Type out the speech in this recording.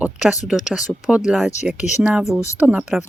Od czasu do czasu podlać, jakiś nawóz, to naprawdę.